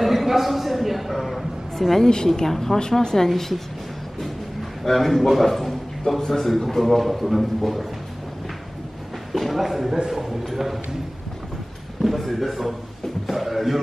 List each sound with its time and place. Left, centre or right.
0.0 s a sound: centre
2.3 s speech: centre
3.0 s a woman's voice: left
3.3 s speech: centre
4.8 s speech: centre
5.3 s a sound: centre
6.1 s a man's voice: centre
9.3 s a man's voice: centre
12.0 s a man's voice: centre